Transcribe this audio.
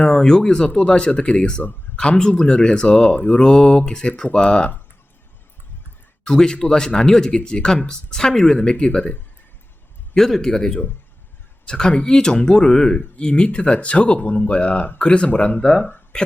여기서 또다시 어떻게 되겠어? 감수분열을 해서 요렇게 세포가 두 개씩 또다시 나뉘어지겠지. 그럼 3일 후에는 몇 개가 돼? 8개가 되죠. 자, 그러면 이 정보를 이 밑에다 적어 보는 거야. 그래서 뭐란다?